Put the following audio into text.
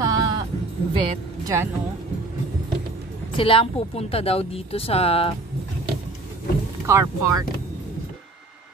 Sa vet, dyan, oh. Sila ang pupunta daw dito sa car park.